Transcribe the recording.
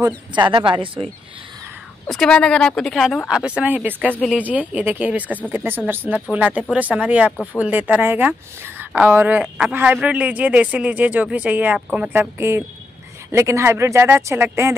बहुत ज़्यादा बारिश हुई। उसके बाद अगर आपको दिखा दूँ, आप इस समय हिबिस्कस भी लीजिए। ये देखिए हिबिस्कस में कितने सुंदर सुंदर फूल आते हैं, पूरे समर ही आपको फूल देता रहेगा। और आप हाइब्रिड लीजिए, देसी लीजिए, जो भी चाहिए आपको, मतलब कि, लेकिन हाइब्रिड ज़्यादा अच्छे लगते हैं।